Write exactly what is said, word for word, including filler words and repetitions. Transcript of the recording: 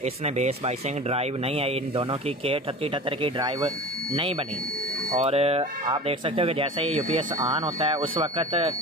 इसने base biasing drive नहीं आई, इन दोनों की के अठत्तीस अठहत्तर की ड्राइव नहीं बनी। और आप देख सकते हो कि जैसे ही यूपीएस ऑन होता है उस वक्त।